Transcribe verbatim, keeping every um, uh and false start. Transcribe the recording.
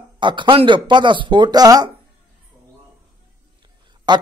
अखंड पदस्फोटः।